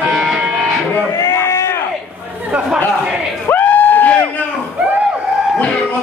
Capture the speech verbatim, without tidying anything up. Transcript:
What up? Ah. If you ain't know, we are.